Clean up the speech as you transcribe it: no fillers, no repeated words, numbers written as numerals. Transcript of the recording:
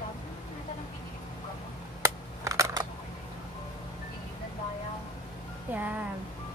Yan.